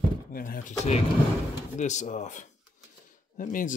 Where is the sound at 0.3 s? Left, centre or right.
Left.